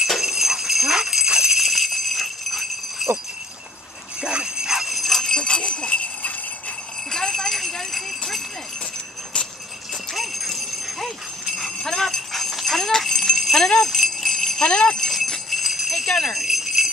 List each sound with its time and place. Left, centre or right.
0.1 s jingle bell: centre
1.6 s jingle bell: centre
4.2 s jingle bell: centre
5.4 s jingle bell: centre
7.1 s jingle bell: centre
10.1 s jingle bell: centre
14.6 s jingle bell: centre
15.5 s jingle bell: centre
16.4 s jingle bell: centre